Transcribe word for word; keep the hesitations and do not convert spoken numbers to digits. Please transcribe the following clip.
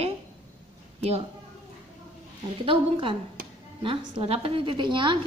Yuk. Mari kita hubungkan. Nah, setelah dapat titik-titiknya,